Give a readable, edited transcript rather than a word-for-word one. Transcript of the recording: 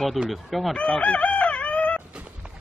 돌려서 병아리 까고.